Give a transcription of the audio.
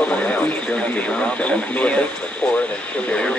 In East Dundee around 7 p.m. Or an interior.